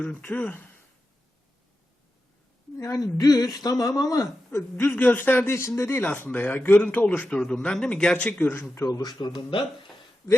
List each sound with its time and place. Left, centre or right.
0.0 s speech: left
2.7 s speech: left
4.5 s speech: left
8.9 s speech: left
9.5 s speech: left